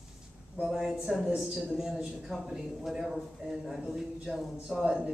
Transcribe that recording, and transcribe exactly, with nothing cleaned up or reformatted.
Well, I had sent this to the management company, whatever, and I believe you gentlemen saw it, and.